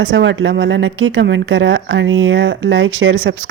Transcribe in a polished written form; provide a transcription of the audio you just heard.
कसा वाटला मला नक्की कमेंट करा आणि like, share, subscribe.